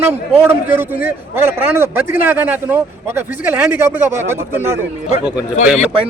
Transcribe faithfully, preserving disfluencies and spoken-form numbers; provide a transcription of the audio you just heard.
పోవడం జరుగుతుంది. ఒకవేళ ప్రాణం బతికినా కానీ అతను ఒక ఫిజికల్ హ్యాండిక్యాప్డ్ గా బతుకుతున్నాడు. పైన.